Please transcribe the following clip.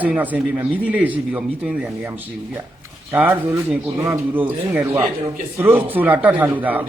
ဆိုရင်တော့အဆင်ပြေမယ်မီးသီးလေးရှိပြီးတော့မီးသွင်းစရာနေရာမရှိဘူးဗျ။ဒါကဆိုလို့ရှိရင်ကိုတွန်းပြူတို့စုငယ်တို့ကသူတို့ဆိုလာတတ်ထားလို့သာ။